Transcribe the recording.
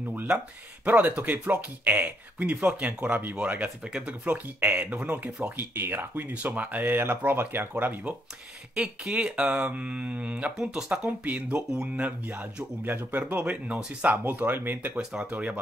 Nulla, però ha detto che Floki è, quindi Floki è ancora vivo, ragazzi, perché ha detto che Floki è, non che Floki era, quindi insomma è la prova che è ancora vivo e che appunto sta compiendo un viaggio per dove? Non si sa, molto probabilmente questa è una teoria.